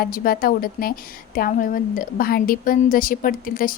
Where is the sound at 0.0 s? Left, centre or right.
Left.